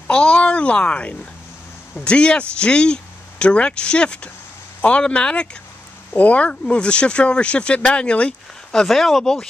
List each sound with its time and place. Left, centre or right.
0.1 s speech: centre
8.8 s speech: centre